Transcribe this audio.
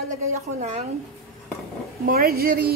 Lalagay ako ng margarine.